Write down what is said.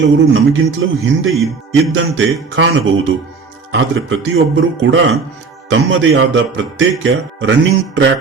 ಕೆಲವರು ನಮಗಿಂತಲೂ ಹಿಂದೆ ಇದ್ದಂತೆ ಕಾಣಬಹುದು. ಆದರೆ ಪ್ರತಿಯೊಬ್ಬರೂ ಕೂಡ ತಮ್ಮದೇ ಆದ ಪ್ರತ್ಯೇಕ ರನ್ನಿಂಗ್ ಟ್ರ್ಯಾಕ್.